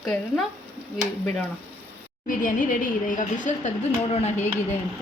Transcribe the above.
ಕುಕ್ಕರ್ನ ಬಿಡೋಣ. ಬಿರಿಯಾನಿ ರೆಡಿ ಇದೆ. ಈಗ ವಿಷಲ್ ತೆಗೆದು ನೋಡೋಣ ಹೇಗಿದೆ ಅಂತ.